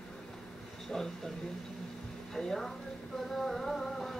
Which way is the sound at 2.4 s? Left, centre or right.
Centre.